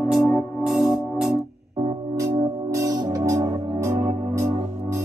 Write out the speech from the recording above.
(no speech)